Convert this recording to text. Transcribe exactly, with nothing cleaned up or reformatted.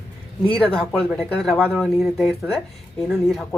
ನೀರದು ಹಾಕೊಳ್ಳೋದು ಬೇಡ, ಯಾಕಂದ್ರೆ ರವಾದೊಳಗೆ ನೀರು ಇದ್ದೇ ಇರ್ತದೆ, ಏನು ನೀರು ಹಾಕೊಳ್ಳೋದು.